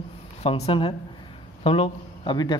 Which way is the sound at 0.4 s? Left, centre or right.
Left.